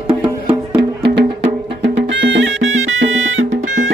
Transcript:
(no speech)